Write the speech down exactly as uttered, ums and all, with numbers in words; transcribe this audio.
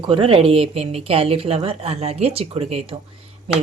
కూర రెడీ అయిపోయింది, క్యాలీఫ్లవర్ అలాగే చిక్కుడుకాయతో. మీ.